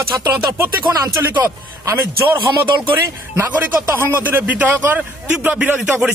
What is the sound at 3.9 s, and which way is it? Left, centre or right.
Speech, right.